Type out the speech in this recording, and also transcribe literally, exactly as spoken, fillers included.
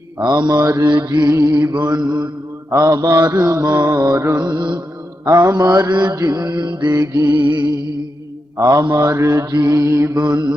আমার জীবন, আমার মরণ, আমার জিন্দেগি, আমার জীবন।